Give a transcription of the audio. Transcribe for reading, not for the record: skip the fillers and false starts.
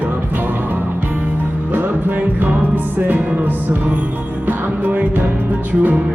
ก็พอ เปิดเพลงของพี่เสกโลโซ ตามด้วยหนัง The True.